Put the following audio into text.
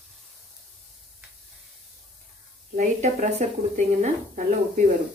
லைட்டாக ப்ரெஷர் கொடுத்தீங்கன்னா நல்லா உப்பி வரும்.